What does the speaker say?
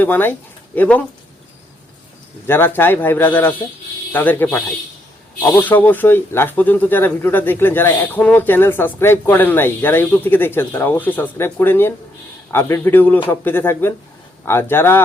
বানাই এবং যারা চাই ভাই ব্রাদার আছে তাদেরকে পাঠাই। অবশ্যই অবশ্যই লাস্ট পর্যন্ত যারা ভিডিওটা দেখলেন, যারা এখনও চ্যানেল সাবস্ক্রাইব করেন নাই, যারা ইউটিউব থেকে দেখছেন তারা অবশ্যই সাবস্ক্রাইব করে নিন, আপডেট ভিডিওগুলো সব পেতে থাকবেন। আর যারা